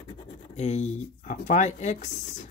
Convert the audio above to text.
a phi x.